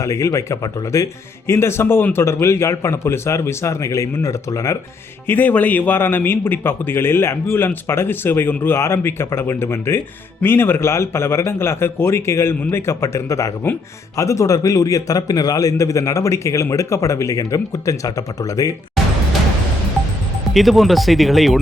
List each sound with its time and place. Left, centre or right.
0.0 s a man's voice: left
1.5 s a man's voice: left
5.3 s a man's voice: left
20.5 s speech: centre